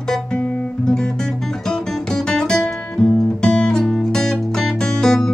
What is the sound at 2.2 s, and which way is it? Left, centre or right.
Music, centre.